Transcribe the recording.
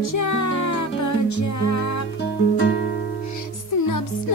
Jabber, jab. Snub, snub.